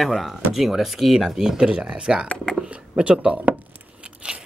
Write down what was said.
ほら、ジン俺好きなんて言ってるじゃないですか。まあ、ちょっと。